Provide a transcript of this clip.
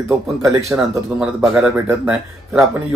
तो पण कलेक्शन आणतो, तो तुम्हाला बघायला भेटत नाही. तर आपण.